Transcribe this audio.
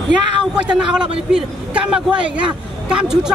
यहाँ आऊ पैसा नआउला भने पिर काममा गएँ, यहाँ काम छुट्छ।